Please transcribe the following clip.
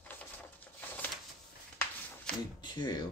Need two.